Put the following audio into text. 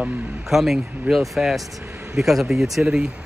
coming real fast because of the utility.